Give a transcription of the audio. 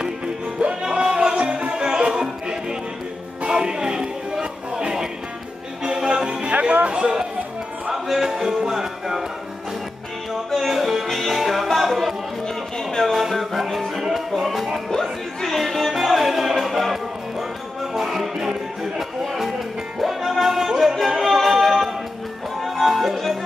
Onye ọma chere. Ndị mmadụ ike nso, abụ ego nwa gaba, ihe ọba ego gị gaba, ike imewe na osisi n'ime onye ọma.